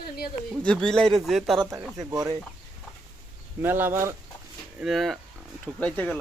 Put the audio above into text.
ওই যে বিলাইরে যে তারা তাকাইছে ঘরে মেলা আবার ঠুকরাইতে গেল।